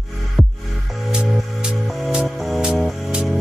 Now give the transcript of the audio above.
(no speech)